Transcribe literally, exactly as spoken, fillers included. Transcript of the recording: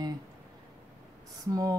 Small.